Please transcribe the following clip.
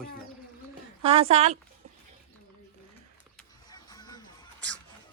చాలు.